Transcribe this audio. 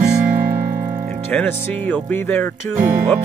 And Tennessee will be there too. Up.